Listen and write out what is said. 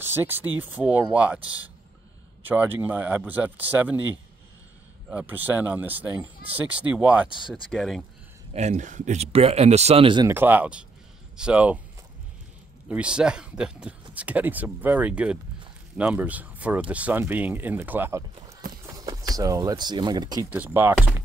64 watts charging my, I was at 70% on this thing. 60 watts it's getting, and the sun is in the clouds. So the reset, it's getting some very good numbers for the sun being in the cloud. So let's see, am I going to keep this box?